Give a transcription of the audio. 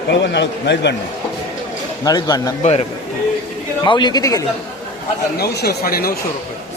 कळवण नाळीत भांडणं, नाळीत भांडणं. बरं बरं. माऊली, किती गेली? 900, 950 रुपये.